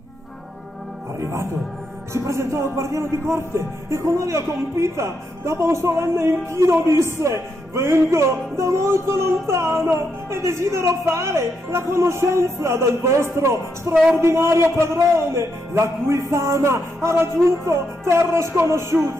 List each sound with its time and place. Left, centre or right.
1.2 s speech: right